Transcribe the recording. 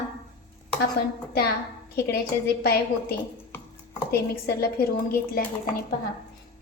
आपण त्या खेकड्याचे जे पाय होते ते मिक्सरला फिरवून घेतले आहेत आणि पहा.